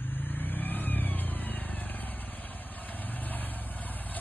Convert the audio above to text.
(no speech)